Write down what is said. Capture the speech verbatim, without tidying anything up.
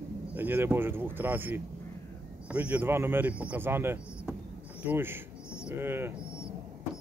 Nie daj Boże, dwóch trafi. Będzie dwa numery pokazane. Ktoś yy,